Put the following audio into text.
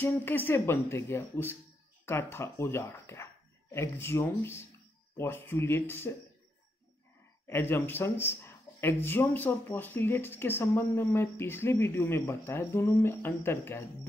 कैसे बनते गया उसका था औजार क्या, एक्सियोम्स, postulates, assumptions. Axioms और पोस्टुलेट्स के संबंध में मैं पिछले वीडियो में बताया दोनों में अंतर क्या है।